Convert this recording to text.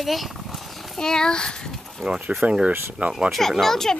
Now. Watch your fingers. No, watch your no.